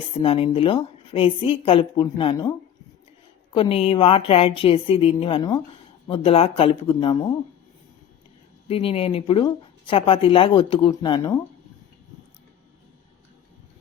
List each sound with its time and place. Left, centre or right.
0.2 s a woman's voice: left
8.6 s a woman's voice: left